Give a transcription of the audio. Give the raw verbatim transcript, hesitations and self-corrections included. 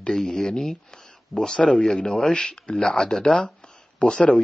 دەیهێنی بۆ سەرەوە یەک نەوعش لە عەدەدا بۆ سەرەوە.